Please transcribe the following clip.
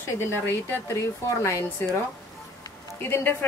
ഇതിന്റെ റേറ്റ് 3490. ഇതിന്റെ.